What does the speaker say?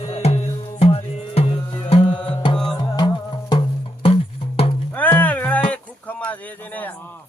એ વેળાએ ખૂબ ખમા છે જેને.